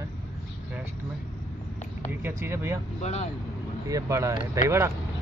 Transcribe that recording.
Rest में। ये क्या चीज़ है भैया? बड़ा है। ये बड़ा है, दही बड़ा।